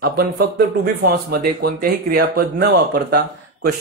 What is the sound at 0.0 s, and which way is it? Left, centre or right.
Speech, right.